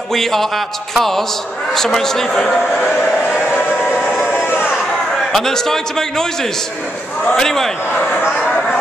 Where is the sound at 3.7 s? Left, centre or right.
Centre.